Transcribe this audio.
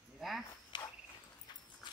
Hindi na?